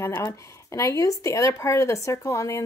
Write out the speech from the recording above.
On that one. And I used the other part of the circle on the